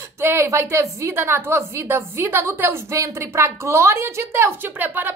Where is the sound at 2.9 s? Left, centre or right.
Right.